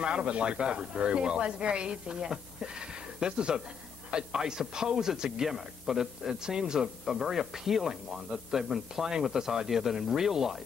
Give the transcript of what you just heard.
Out of it like that. Very well. It was very easy, yes. This is I suppose it's a gimmick, but it seems a very appealing one that they've been playing with this idea that in real life,